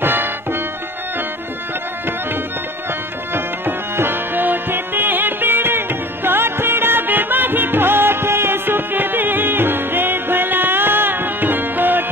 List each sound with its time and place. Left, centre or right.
0.0 s music: right
3.3 s music: right